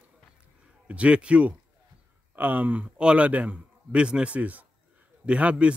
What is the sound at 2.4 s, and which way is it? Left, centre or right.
Speech, right.